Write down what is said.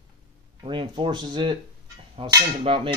Reinforces it. I was thinking about maybe